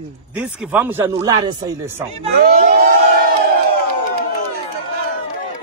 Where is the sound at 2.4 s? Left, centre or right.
Right.